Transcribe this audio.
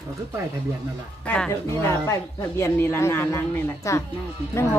ก็คือป้ายทะเบียนนั่นแหละ ป้ายนี่ล่ะป้ายทะเบียนนี่ล่ะหน้าหลังนี่ล่ะ จ้ะ ติดหน้าติด 16